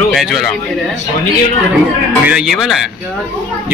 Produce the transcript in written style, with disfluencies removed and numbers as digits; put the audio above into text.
Veg वाला। मेरा ये वाला है।